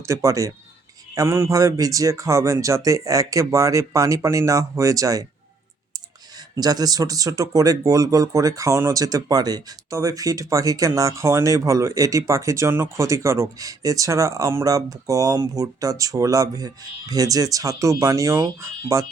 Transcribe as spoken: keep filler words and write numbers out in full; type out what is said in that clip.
হতে পারে। এমনভাবে ভিজিয়ে খাওয়াবেন যাতে একেবারে পানি পানি না হয়ে যায়, যাতে ছোট ছোট করে গোল গোল করে খাওয়ানো যেতে পারে। তবে ফিড পাখিকে না খাওয়ানোই ভালো, এটি পাখির জন্য ক্ষতিকারক। এছাড়া আমরা গম, ভুট্টা, ছোলা ভেজে ছাতু বানিয়েও বা।